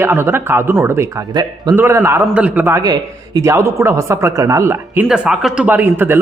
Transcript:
ಅನ್ನೋದನ್ನ ಕಾದು ನೋಡಬೇಕಾಗಿದೆ. ಒಂದು ವೇಳೆ ನಾನು ಆರಂಭದಲ್ಲಿ ಹೇಳಿದ ಹಾಗೆ ಇದ್ಯಾವುದು ಕೂಡ ಹೊಸ ಪ್ರಕರಣ ಅಲ್ಲ. ಹಿಂದೆ ಸಾಕಷ್ಟು ಬಾರಿ ಇಂಥದ್ದೆಲ್ಲ.